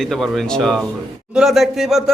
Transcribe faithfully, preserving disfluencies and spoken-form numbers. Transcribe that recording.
নিতে পারবে ইনশাআল্লাহ। বন্ধুরা, দেখতেই পাচ্ছেন।